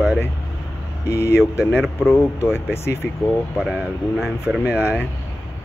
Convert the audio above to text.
Y obtener productos específicos para algunas enfermedades.